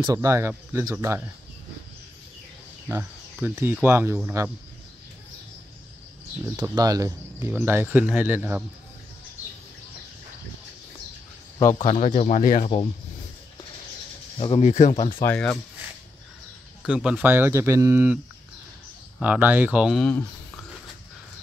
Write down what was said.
สดได้ครับเล่นสดได้ นะพื้นที่กว้างอยู่นะครับ เล่นสดได้เลยมีบันไดขึ้นให้เล่นนะครับ รอบคันก็จะมานี่นะครับผม แล้วก็มีเครื่องปั่นไฟครับ เครื่องปั่นไฟก็จะเป็น ไดของ